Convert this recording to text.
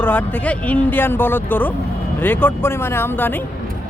হাট থেকে ইন্ডিয়ান বলদ গরু রেকর্ড পরিমাণে আমদানি।